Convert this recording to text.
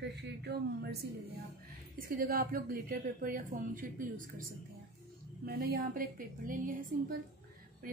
Sheet, जो मर्ज़ी ले लें आप। इसकी जगह आप लोग ग्लिटर पेपर या फोमिंग शीट भी यूज़ कर सकते हैं। मैंने यहाँ पर एक पेपर ले लिया है सिंपल और।